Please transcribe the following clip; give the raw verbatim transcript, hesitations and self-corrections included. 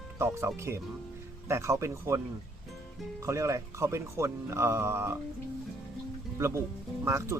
ตอกเสาเข็ม แต่เขาเป็นคน เขาเรียกอะไร เขาเป็นคนเอ่อ ระบุ mark จุด